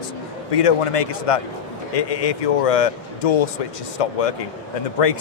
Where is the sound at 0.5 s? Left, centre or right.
Left.